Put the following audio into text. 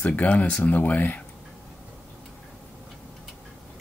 The gun is in the way.